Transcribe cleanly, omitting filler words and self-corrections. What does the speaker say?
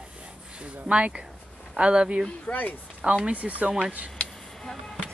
Mike, I love you. Christ. I'll miss you so much.